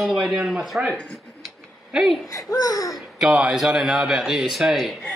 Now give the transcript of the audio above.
All the way down my throat. Hey. Guys, I don't know about this, hey.